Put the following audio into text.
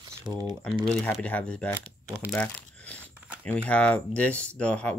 So I'm really happy to have this back. Welcome back. And we have this, the Hot